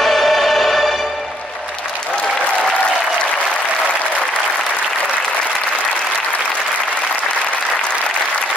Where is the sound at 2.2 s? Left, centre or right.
Left.